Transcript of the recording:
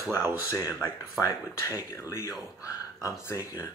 What I was saying, like the fight with Tank and Leo, I'm thinking.